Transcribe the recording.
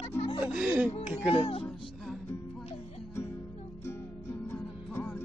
Qué culero.